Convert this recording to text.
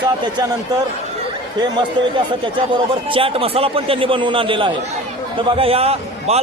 त्याच्यानंतर हे मस्तपैकी असं त्याच्याबरोबर चाट मसाला पण त्यांनी बनवून आणलेला आहे. तर बघा, ह्या बाल.